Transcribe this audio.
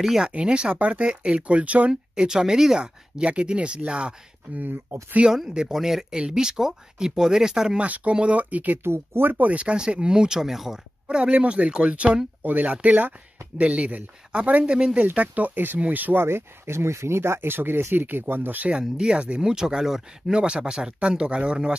Haría en esa parte el colchón hecho a medida, ya que tienes la opción de poner el visco y poder estar más cómodo y que tu cuerpo descanse mucho mejor. Ahora hablemos del colchón o de la tela del Lidl. Aparentemente el tacto es muy suave, es muy finita, eso quiere decir que cuando sean días de mucho calor no vas a pasar tanto calor, no vas